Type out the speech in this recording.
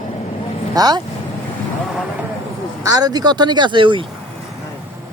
হ্যাঁ, আর ওদিকে কতনিক আছে ওই।